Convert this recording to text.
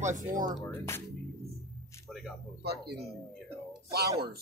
By four But it got postponed, fucking you know. flowers.